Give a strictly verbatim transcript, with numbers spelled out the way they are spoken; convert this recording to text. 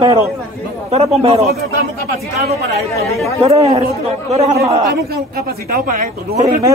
Bombero. Tú eres bombero. Nosotros estamos capacitados para esto, amigo. Tú eres ejército, tú eres armada. Estamos capacitados para esto. Nosotros Primero.